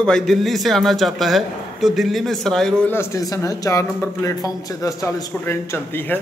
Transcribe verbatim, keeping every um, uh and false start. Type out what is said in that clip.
भाई दिल्ली से आना चाहता है तो दिल्ली में सराय रोहिला स्टेशन है, चार नंबर प्लेटफॉर्म से दस चालीस को ट्रेन चलती है।